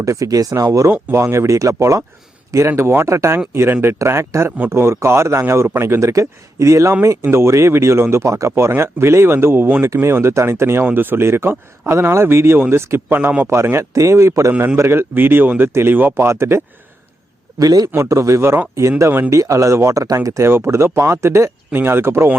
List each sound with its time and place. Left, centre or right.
0.0 s speech: right
13.1 s speech: right
13.5 s speech: right
17.6 s speech: right
17.9 s speech: right
21.7 s speech: right